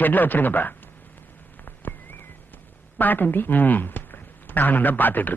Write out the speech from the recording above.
ஷெட்ல வச்சிருங்கப்பா. வா தம்பி. நானும் தான் பாத்துட்டு.